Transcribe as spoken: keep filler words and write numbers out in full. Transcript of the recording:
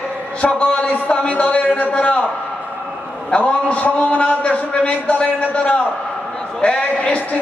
সকল ইসলামী দলের নেতারা এবং সমমনা দেশপ্রেমিক দলের নেতারা এক।